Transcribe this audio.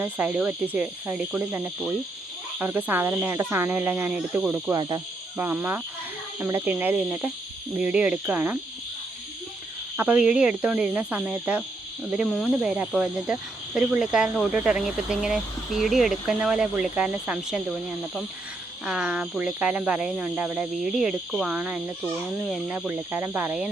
Side പറ്റിച്ച് സൈഡിൽ കൂടി തന്നെ പോയി. അവർക്ക് സാധനം വേണ്ട സാധനമെല്ലാം ഞാൻ എടുത്ത് കൊടുക്കുക കേട്ടോ. അപ്പോൾ അമ്മ നമ്മുടെ തിണ്ണയിൽ നിന്നിട്ട് വീഡിയോ എടുക്കുകയാണ്. അപ്പോൾ വീഡിയോ എടുത്തുകൊണ്ടിരുന്ന സമയത്ത് ഇവർ 3 പേരാണ്. അപ്പോൾ എന്നിട്ട് ഒരു പുള്ളിക്കാരൻ റോഡിലോട്ട് ഇറങ്ങിയപ്പോഴത്തേക്കിങ്ങനെ വീഡിയോ എടുക്കുന്ന പോലെ പുള്ളിക്കാരന് സംശയം തോന്നി. അന്നപ്പം പുള്ളിക്കാരൻ പറയുന്നുണ്ട് അവിടെ വീഡിയോ എടുക്കുവാണ് എന്ന് തോന്നുന്നു എന്ന് പുള്ളിക്കാരൻ പറയുന്നു.